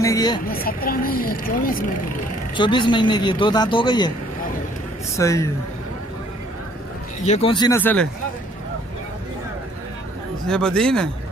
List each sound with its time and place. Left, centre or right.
0.0 s speech: centre
0.5 s speech: left
2.5 s speech: centre
5.1 s speech: centre
7.2 s speech: centre
10.5 s speech: centre